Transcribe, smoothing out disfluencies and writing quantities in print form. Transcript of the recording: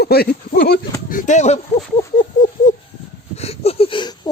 เฮ้ย เตะไป